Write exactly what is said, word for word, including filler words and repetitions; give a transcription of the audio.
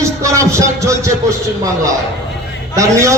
Corruption চলছে পশ্চিমবাংলায়। তার নিয়ম।